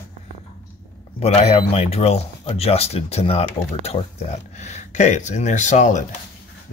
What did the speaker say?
But I have my drill adjusted to not over torque that. Okay, it's in there solid.